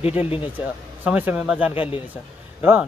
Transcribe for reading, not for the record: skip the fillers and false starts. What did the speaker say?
Detail लिनेछ, समय समयमा जानकारी लिनेछ। र।